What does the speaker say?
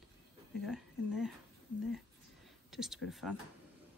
There you go, in there, in there. Just a bit of fun.